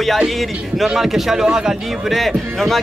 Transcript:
Voy a ir, normal que ya lo haga libre, normal.